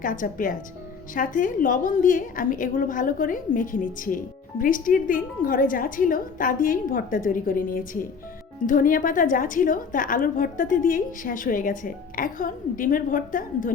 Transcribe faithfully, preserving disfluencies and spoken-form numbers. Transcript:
কাঁচা পেঁয়াজ, সাথে লবণ দিয়ে আমি এগুলো ভালো করে মেখে নিচ্ছি। বৃষ্টির দিন ঘরে যা ছিল তা দিয়েই ভর্তা তৈরি করে নিয়েছি। ধনিয়া পাতা যা ছিল তা আলুর ভর্তাতে দিয়েই শেষ হয়ে গেছে। এখন ডিমের ভর্তা।